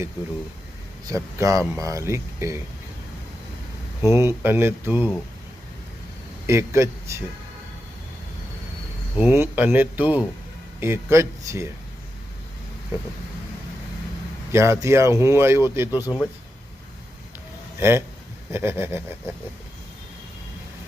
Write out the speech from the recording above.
ગુરુ, સબકા માલિક એક. હું અને તું એક જ છે. હું અને તું એક જ છીએ. ક્યાંથી આ હું આવ્યો તે તો સમજ, હે?